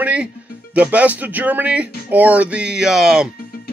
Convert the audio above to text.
The best of Germany, or the